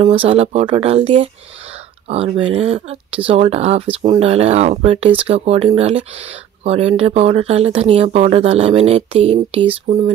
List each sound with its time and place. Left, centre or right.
0.0 s speech: right